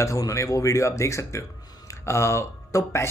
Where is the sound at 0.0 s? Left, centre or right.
Left.